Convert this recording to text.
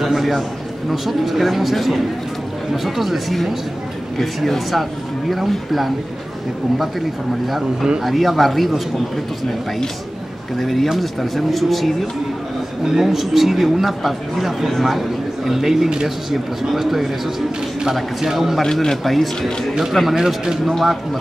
Informalidad. Nosotros queremos eso. Nosotros decimos que si el SAT tuviera un plan de combate a la informalidad, haría barridos completos en el país, que deberíamos establecer un subsidio, no un subsidio, una partida formal en ley de ingresos y en presupuesto de egresos para que se haga un barrido en el país. De otra manera usted no va a combatir.